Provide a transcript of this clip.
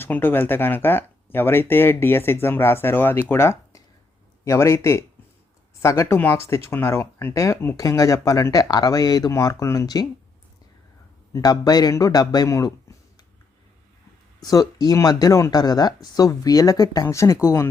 చూసుకుంటూ వెళ్తే కనుక ఎవరైతే డిఎస్సి ఎగ్జామ్ రాశారో, అది కూడా ఎవరైతే సగటు మార్క్స్ తెచ్చుకున్నారో, అంటే ముఖ్యంగా చెప్పాలంటే 65 మార్కుల నుంచి 72, 73, సో ఈ మధ్యలో ఉంటారు కదా. సో వీళ్ళకి టెన్షన్ ఎక్కువగా ఉంది.